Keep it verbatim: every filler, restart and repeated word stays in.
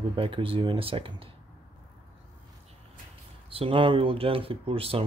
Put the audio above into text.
I'll be back with you in a second. So now we will gently pour some